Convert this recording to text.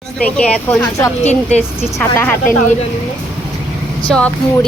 থেকে এখন চপ কিনতে এসেছি ছাতা হাতে নিয়ে, চপ মুড়ি।